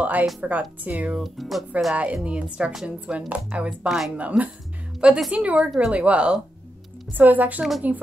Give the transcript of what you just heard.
I forgot to look for that in the instructions when I was buying them, but they seem to work really well. So I was actually looking for